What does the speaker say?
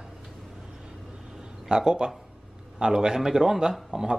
La copa a lo que es el microondas. Vamos a